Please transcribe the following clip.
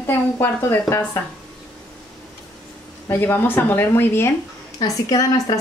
Un cuarto de taza. La llevamos a moler muy bien. Así queda nuestra